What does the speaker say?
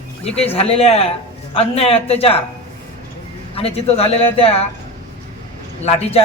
जे काही झालेल्या अन्याय, अत्याचार आणि तिथं झालेल्या त्या लाठीचार्ज.